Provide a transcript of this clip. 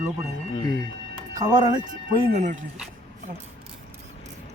లోపల కవర్ అనేది పోయింది అన్నట్టు.